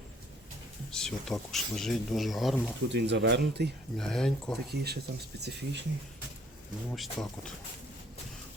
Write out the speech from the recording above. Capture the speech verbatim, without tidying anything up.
Все також лежить дуже гарно, Тут він завернутий, м'ягенько. Такий ще там специфічний. Ну, ось так от.